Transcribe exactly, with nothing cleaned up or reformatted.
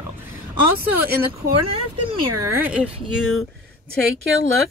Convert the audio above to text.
Also, in the corner of the mirror, if you take a look,